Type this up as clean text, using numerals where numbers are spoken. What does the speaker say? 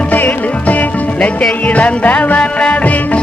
இழுத்து லட்ச இழந்தவனது.